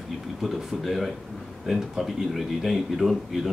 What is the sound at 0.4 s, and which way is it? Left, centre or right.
Speech, centre.